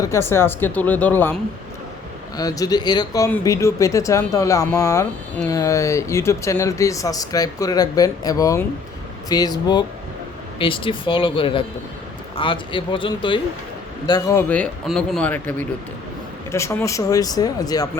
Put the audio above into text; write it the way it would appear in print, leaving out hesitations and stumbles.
কাছে আজকে তুলে ধরলাম। যদি এরকম ভিডিও পেতে চান তাহলে আমার ইউটিউব চ্যানেলটি সাবস্ক্রাইব করে রাখবেন এবং ফেসবুক পেজটি ফলো করে রাখবেন। আজ এ পর্যন্তই, দেখা হবে অন্য কোনো আরেকটা ভিডিওতে। এটা সমস্যা হয়েছে যে আপনার।